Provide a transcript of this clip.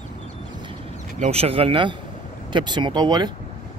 لو شغلناه كبسة مطولة.